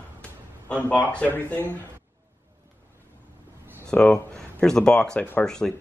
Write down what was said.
Unbox everything. So here's the box I partially